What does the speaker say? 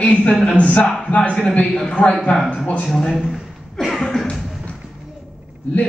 Ethan and Zach. That is going to be a great band. And what's your name?